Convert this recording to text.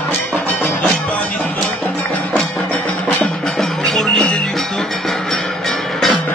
দুই পা নৃত্য, উপর নিচে নৃত্য।